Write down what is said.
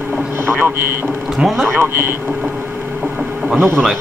代々木。止まんない？代々木。あんなことない。